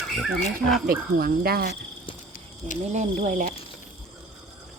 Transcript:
ยายไม่ชอบเด็กหวงด้า ยายไม่เล่นด้วยแล้ว